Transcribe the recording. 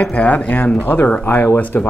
iPad and other iOS devices.